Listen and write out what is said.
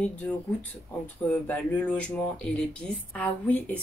De route entre le logement et les pistes. Ah oui, et